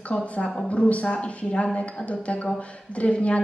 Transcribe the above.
Koca, obrusa i firanek, a do tego drewniane.